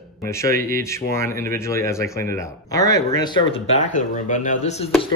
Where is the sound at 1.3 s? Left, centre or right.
Right.